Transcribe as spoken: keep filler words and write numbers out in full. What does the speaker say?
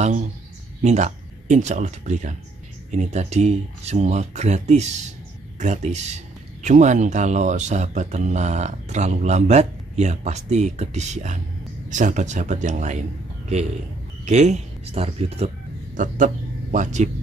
Minta, insya Allah diberikan. Ini tadi semua gratis, gratis. Cuman kalau sahabat ternak terlalu lambat, ya pasti kedisian sahabat-sahabat yang lain. Oke, oke, Starbio tetap, tetap wajib.